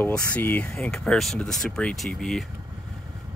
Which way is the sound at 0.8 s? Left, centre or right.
Centre.